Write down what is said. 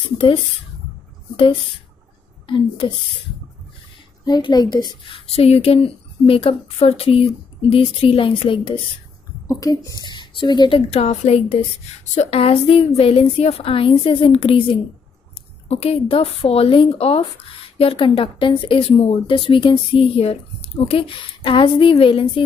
This, this and this, right, like this. So you can make up for these three lines like this. Okay, so we get a graph like this. So as the valency of ions is increasing, okay, the falling of your conductance is more. This we can see here. Okay, as the valency